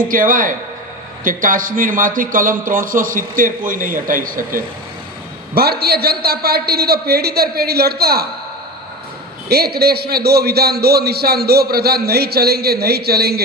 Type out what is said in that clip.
કહેવાય કે કાશ્મીરમાંથી કલમ 370 કોઈ નહીં હટાવી શકે. ભારતીય જનતા પાર્ટીની તો પેઢી દર પેઢી લડતા, એક દેશ में दो विधान, दो निशान, दो प्रधान नहीं चलेंगे, नहीं चलेंगे.